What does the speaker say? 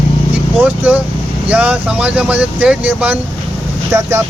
ती पोस्ट या समाजामध्ये तेढ निर्माण त्या त्या.